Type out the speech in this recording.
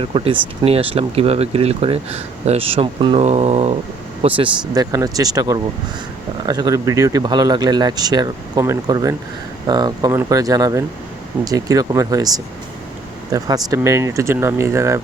কোটি স্টিক নিয়ে আসলাম, কীভাবে গ্রিল করে সম্পূর্ণ প্রসেস দেখানোর চেষ্টা করব। আশা করি ভিডিওটি ভালো লাগলে like, share, comment করবেন, কমেন্ট করে জানাবেন যে কীরকমের হয়েছে। তাই ফার্স্টে ম্যারিনেটের জন্য আমি এই জায়গায়।